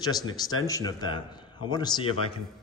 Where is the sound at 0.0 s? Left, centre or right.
Centre.